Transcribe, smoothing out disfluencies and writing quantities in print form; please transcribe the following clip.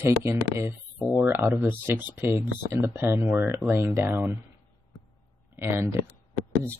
Taken if 4 out of the 6 pigs in the pen were laying down, and this is